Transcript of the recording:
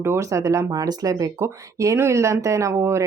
Doors ಅದೆಲ್ಲ ಮಾಡಿಸ್ಲೇಬೇಕು. ಏನೂ ಇಲ್ಲದಂತೆ ನಾವು.